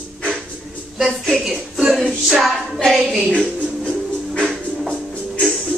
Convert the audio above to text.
Let's kick it. Flu shot baby.